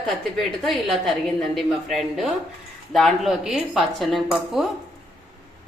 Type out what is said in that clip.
కత్తిపీటతో ఇలా తరిగిందండి మా ఫ్రెండ్. దాంట్లోకి పచ్చనపప్పు.